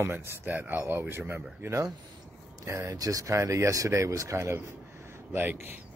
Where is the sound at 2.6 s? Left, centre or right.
Right.